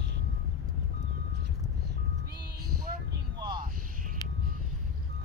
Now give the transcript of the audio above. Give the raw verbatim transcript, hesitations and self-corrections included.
B, working walk.